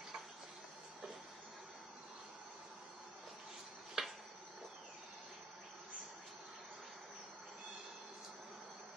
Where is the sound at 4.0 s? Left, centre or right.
Centre.